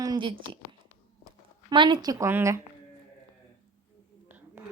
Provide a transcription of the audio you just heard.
முடிஞ்சிச்சு, மன்னிச்சுக்கோங்க.